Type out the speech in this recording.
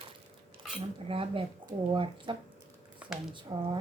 น้ำปลาร้าแบบขวดสัก2 ช้อน